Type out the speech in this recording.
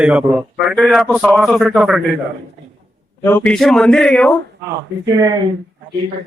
रहेगा प्लॉट? फ्रंटेज आपको 125 फीट का फ्रंटेज आ रहा है। तो पीछे मंदिर है क्या वो? हाँ, पीछे।